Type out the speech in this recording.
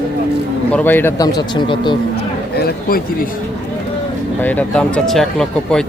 বড় ভাই, এটার দাম চাচ্ছেন কত? 1,35,000। ভাই, এটার দাম চাচ্ছে 1,35,000।